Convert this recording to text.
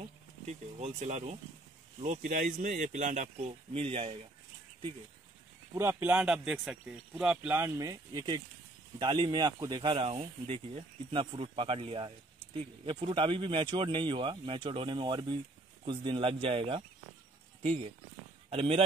ठीक है, होलसेलर हूँ। लो प्राइस में ये प्लांट आपको मिल जाएगा। ठीक है, पूरा प्लांट आप देख सकते हैं, पूरा प्लांट में एक एक डाली में आपको दिखा रहा हूँ। देखिए कितना फ्रूट पकड़ लिया है। ठीक है, ये फ्रूट अभी भी मैच्योर्ड नहीं हुआ, मैच्योर्ड होने में और भी कुछ दिन लग जाएगा। ठीक है, अरे मेरा।